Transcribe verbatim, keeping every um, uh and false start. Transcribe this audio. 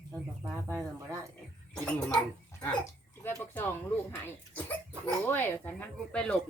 ตอนปลาปลาไปกันบ่ได้ กินมันอ่ะ สิไปปักซองลูกให้ โอ้ยสันท่านกูไปหลบ